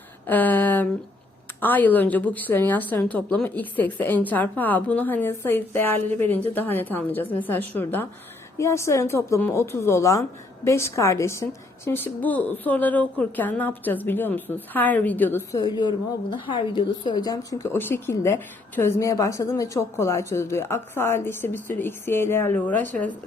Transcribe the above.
A yıl önce bu kişilerin yaşlarının toplamı x eksi n çarpı a. Bunu hani sayı değerleri verince daha net anlayacağız. Mesela şurada yaşların toplamı 30 olan 5 kardeşin. Şimdi bu soruları okurken ne yapacağız biliyor musunuz? Her videoda söylüyorum ama bunu her videoda söyleyeceğim. Çünkü o şekilde çözmeye başladım ve çok kolay çözülüyor. Aksi halde işte bir sürü x, y'lerle uğraş.